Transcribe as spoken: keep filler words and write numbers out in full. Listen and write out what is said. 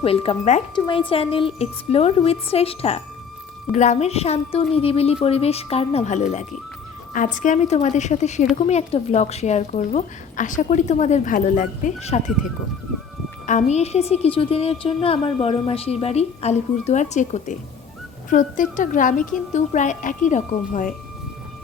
Welcome back to my channel Explore with Shrestha. গ্রামের শান্ত নিরিবিলি পরিবেশ কার না ভালো লাগে? আজকে আমি তোমাদের সাথে সেরকমই একটা ব্লগ শেয়ার করব। আশা করি তোমাদের ভালো লাগবে, সাথে থেকো। আমি এসেছি কিছুদিনের জন্য আমার বড় মাসির বাড়ি আলিপুরদুয়ার চেকোতে। প্রত্যেকটা গ্রামে কিন্তু প্রায় একই রকম হয়।